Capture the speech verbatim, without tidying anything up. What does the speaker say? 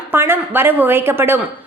பணம் வரவு வைக்கப்படும்.